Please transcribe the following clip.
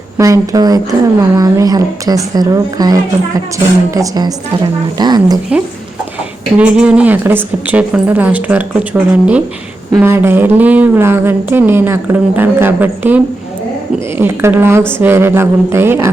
మా ఇంట్లో అయితే మా మామయ్య హెల్ప్ చేస్తారు, కాయగూర కట్ చేయమంటే చేస్తారనమాట. అందుకే వీడియోని ఎక్కడ స్కిప్ చేయకుండా లాస్ట్ వరకు చూడండి. మా డైలీ వ్లాగ్ అంటే నేను అక్కడ ఉంటాను కాబట్టి ఇక్కడ వ్లాగ్స్ వేరేలాగా ఉంటాయి.